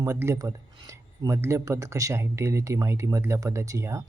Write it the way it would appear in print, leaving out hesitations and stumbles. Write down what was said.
मधले पद कसे आहे ते ती माहिती मधल्या पदाची ह्या.